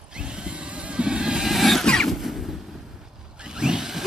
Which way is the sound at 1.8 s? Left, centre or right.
Centre.